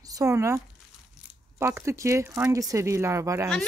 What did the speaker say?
Sonra baktı ki hangi seriler var en